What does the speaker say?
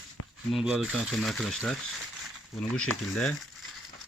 Bunu buladıktan sonra arkadaşlar bunu bu şekilde.